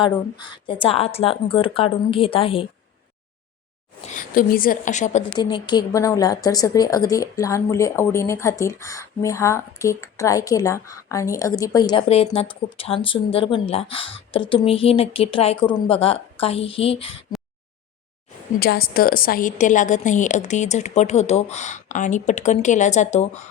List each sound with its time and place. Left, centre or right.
0.0 s a woman's voice: left
4.0 s a woman's voice: left
5.4 s a woman's voice: centre
18.6 s a woman's voice: left